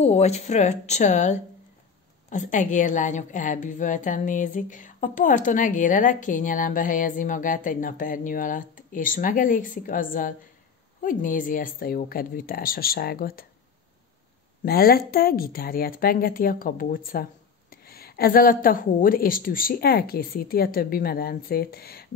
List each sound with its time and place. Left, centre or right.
0.0 s a woman's voice: left
14.6 s a woman's voice: left